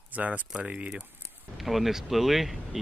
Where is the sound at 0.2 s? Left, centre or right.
Right.